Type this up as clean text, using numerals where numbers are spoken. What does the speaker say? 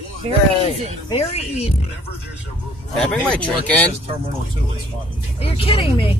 Very easy. Very easy. Can I bring my drink in? Terminal 2. It's funny. You're kidding me.